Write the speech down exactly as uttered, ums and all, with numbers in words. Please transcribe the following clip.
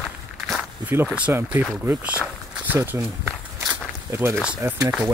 If you look at certain people groups, certain, whether it's ethnic or